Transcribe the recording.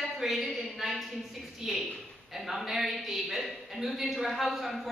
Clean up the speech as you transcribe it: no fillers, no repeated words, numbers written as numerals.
Separated in 1968, and Mom married David and moved into a house on